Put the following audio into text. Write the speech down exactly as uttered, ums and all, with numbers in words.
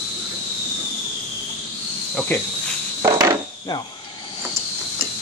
Okay, now.